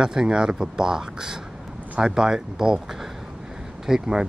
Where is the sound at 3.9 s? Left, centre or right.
Centre.